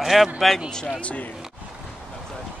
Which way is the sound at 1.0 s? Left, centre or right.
Left.